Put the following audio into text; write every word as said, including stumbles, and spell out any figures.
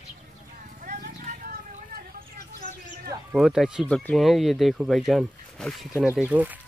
बहुत अच्छी बकरियां हैं। ये देखो भाईजान, अच्छी तरह देखो।